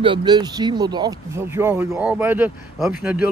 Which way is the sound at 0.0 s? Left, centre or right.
Centre.